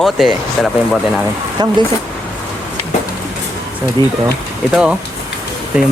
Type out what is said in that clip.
Bote. Ito na po yung bote namin. Come guys. Oh. So dito, ito oh. Ito yung